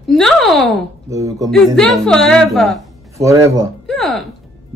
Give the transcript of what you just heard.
No. It's there forever. Forever. Yeah.